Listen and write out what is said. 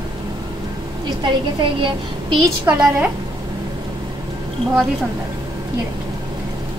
इस तरीके से ये पीच कलर है, बहुत ही सुंदर। ये देखिए।